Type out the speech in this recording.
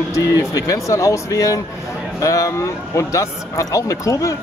Die Frequenz dann auswählen. Und das hat auch eine Kurbel.